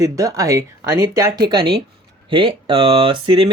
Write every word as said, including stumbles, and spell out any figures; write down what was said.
आहे आणि त्या ठिकाणी हे सिरेमिक.